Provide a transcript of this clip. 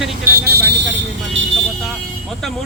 ఇచ్చినాకనే బండి కాడికి మిమ్మల్ని తీసుకుపోతా. మొత్తం.